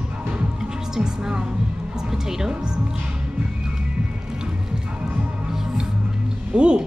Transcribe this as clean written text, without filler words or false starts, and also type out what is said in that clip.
Interesting smell. It's potatoes. Ooh.